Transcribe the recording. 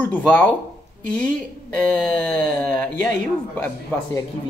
Duval. E aí eu passei aqui,